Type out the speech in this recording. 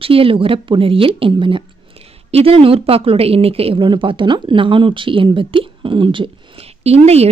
குற்றியலுகர புணரியல் என்பன. இதில் நூற்பாக்களோட எண்ணிக்கை எவ்வளோன்னு பார்த்தோன்னா 483. இந்த